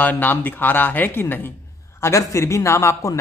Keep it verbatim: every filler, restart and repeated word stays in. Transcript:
नाम दिखा रहा है कि नहीं। अगर फिर भी नाम आपको